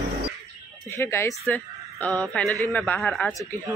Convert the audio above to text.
तो hey guys, finally मैं बाहर आ चुकी हूँ।